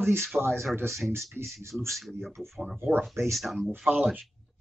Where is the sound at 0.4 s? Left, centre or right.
Right.